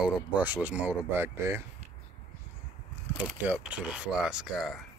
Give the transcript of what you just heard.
Motor, brushless motor back there, hooked up to the FlySky.